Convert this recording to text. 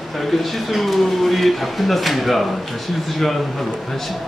자, 이렇게 해서 시술이 다 끝났습니다. 자, 시술 시간 한